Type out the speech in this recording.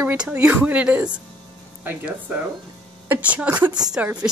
We tell you what it is? I guess so. A chocolate starfish.